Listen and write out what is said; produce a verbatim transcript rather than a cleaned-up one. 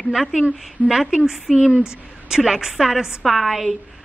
Nothing, nothing seemed to like satisfy.